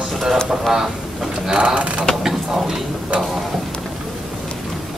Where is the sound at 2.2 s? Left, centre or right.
Centre.